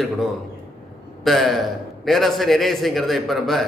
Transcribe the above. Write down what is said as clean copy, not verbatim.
இருக்கணும். இந்த நேரசை நிறையசைங்கிறத இப்போ நம்ம.